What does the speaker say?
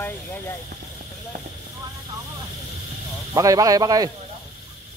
Bắt đi, bắt đi, bắt đi.